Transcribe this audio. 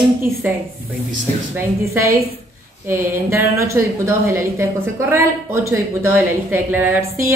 26. 26. 26. Entraron 8 diputados de la lista de José Corral, 8 diputados de la lista de Clara García.